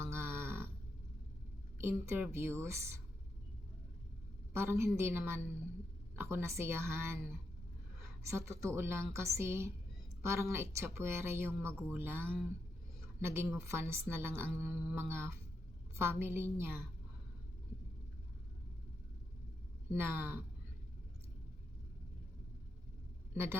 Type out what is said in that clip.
Mga interviews, parang hindi naman ako nasiyahan. Sa totoo lang kasi parang naitsapwera yung magulang. Naging fans na lang ang mga family niya na.